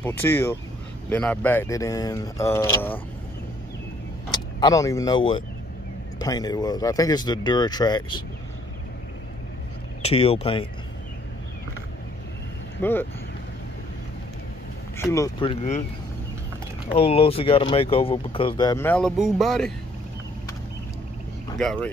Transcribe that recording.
Teal. Then I backed it in, I don't even know what paint it was. I think it's the Duratrax teal paint. But she looked pretty good. Old Losi got a makeover because that Malibu body got red.